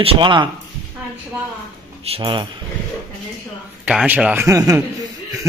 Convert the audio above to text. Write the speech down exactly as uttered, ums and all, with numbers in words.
吃完了？啊，吃饱了。吃完了。刚吃了。刚吃了。